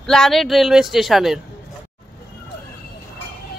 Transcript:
Planet railway স্টেশনের।